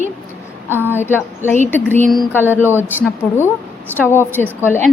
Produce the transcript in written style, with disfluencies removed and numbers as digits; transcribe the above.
ఇట్లా light green కలర్లో వచ్చినప్పుడు స్టవ్ ఆఫ్ చేసుకోవాలి. అండ్.